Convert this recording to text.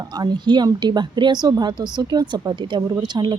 आणि ही आमटी भाकरी असो, भात असो किंवा चपाती, त्याबरोबर छान लागते.